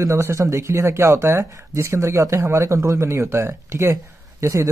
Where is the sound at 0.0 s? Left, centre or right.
Right.